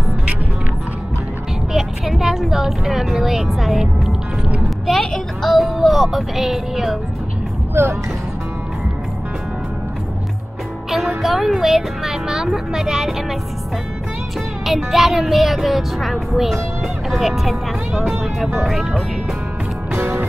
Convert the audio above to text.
We got $10,000 and I'm really excited. There is a lot of anthills. Look. And we're going with my mum, my dad, and my sister. And Dad and me are going to try and win. And we get $10,000 like I've already told you.